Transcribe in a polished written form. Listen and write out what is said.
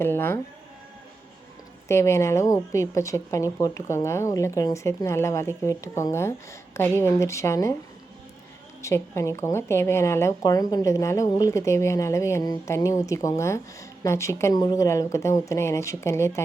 சேர்த்துடலாம். தேவையான அளவு உப்பு இப்போ செக் பண்ணி போட்டுக்கோங்க. உருளைக்கிழங்கு சேர்த்து நல்லா வதக்கி விட்டுக்கோங்க. கறி வெந்துடுச்சான்னு செக் பண்ணிக்கோங்க. தேவையான அளவு குழம்புன்றதுனால உங்களுக்கு தேவையான அளவு தண்ணி ஊற்றிக்கோங்க. நான் சிக்கன் முழுகிற அளவுக்கு தான் ஊற்றினேன். ஏன்னா சிக்கன்லேயே தண்ணி.